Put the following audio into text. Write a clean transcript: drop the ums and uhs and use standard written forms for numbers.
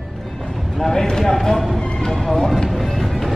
La Bestia Pop, por favor.